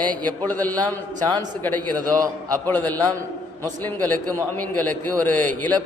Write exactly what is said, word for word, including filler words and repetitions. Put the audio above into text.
எப்பொழுதெல்லாம் சான்ஸ் கிடைக்கிறதோ அப்பொழுதெல்லாம் முஸ்லிம்களுக்கு, முஃமின்களுக்கு ஒரு இழப்பு.